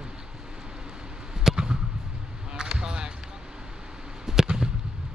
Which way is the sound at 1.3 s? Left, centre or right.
Centre.